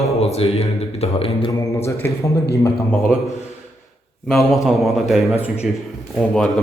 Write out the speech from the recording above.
Alıcıya yerində bir daha endirim olunacaq. Telefonda qiymətlə bağlı məlumat almağa da dəyməz, çünki o barədə.